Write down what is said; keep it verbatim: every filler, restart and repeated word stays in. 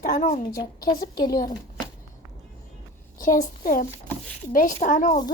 Tane olmayacak. Kesip geliyorum. Kestim. beş tane oldu.